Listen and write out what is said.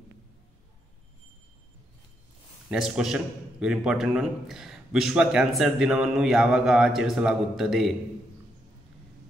Next question, very important one. ವಿಶ್ವ cancer ದಿನವನ್ನು ಯಾವಾಗ ಆಚರಿಸಲಾಗುತ್ತದೆ?